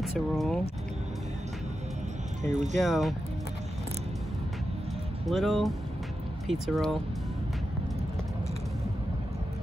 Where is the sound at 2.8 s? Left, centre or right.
Centre.